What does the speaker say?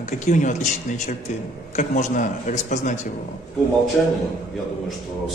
Какие у него отличительные черты? Как можно распознать его? По умолчанию, я думаю, что